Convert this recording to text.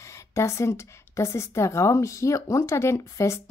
Das ist der Raum hier unter den festen